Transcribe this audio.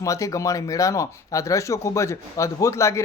માંથી ગમાણી મેળાનો આ દ્રશ્યો ખૂબ જ અદ્ભુત લાગી.